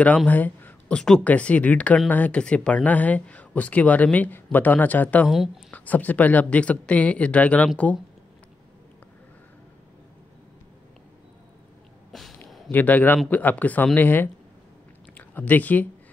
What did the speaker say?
Diagram है उसको कैसे रीड करना है, कैसे पढ़ना है, उसके बारे में बताना चाहता हूँ। सबसे पहले आप देख सकते हैं इस डायग्राम को, ये डायग्राम आपके सामने है। अब देखिए।